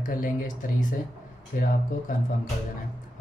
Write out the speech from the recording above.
कर लेंगे इस तरीके से, फिर आपको कंफर्म कर देना है।